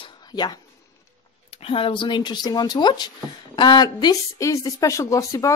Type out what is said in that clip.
Yeah, that was an interesting one to watch. This is the special Glossybox.